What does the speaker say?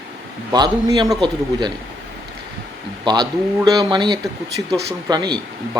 বাদুড় নিয়ে আমরা কতটুকু জানি? বাদুড় মানেই একটা কুৎসিত দর্শন প্রাণী।